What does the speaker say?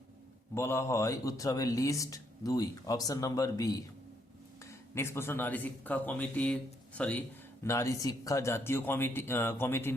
বলা হয়? উত্তর হবে list 2, option number B. Next প্রশ্ন, নারী শিক্ষা কমিটি, সরি, নারী শিক্ষা জাতীয় কমিটির।